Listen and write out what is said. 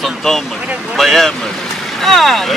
São Tomás, Bahamas. Ah,